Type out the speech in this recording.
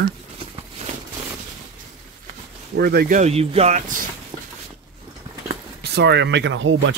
Where they go. You've got, sorry, I'm making a whole bunch